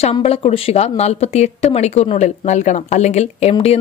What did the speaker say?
ശമ്പള കുടിശ്ശിക 48 മണിക്കൂറിനുള്ളിൽ നൽകണം. അല്ലെങ്കിൽ MD.